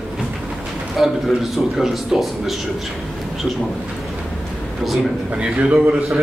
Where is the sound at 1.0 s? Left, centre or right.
Centre.